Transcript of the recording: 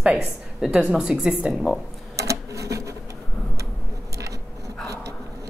Space that does not exist anymore.